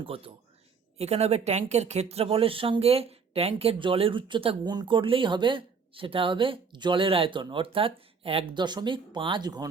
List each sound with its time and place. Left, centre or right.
0.0 s speech: right